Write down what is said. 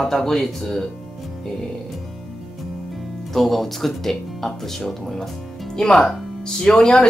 また後日、動画を作ってアップしようと思います。今、使用にある